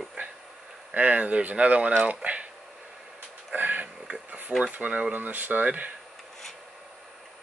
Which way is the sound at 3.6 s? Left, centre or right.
Right.